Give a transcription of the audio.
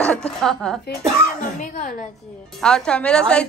था। फिर तो ये मम्मी का आना चाहिए। अच्छा मेरा साइज।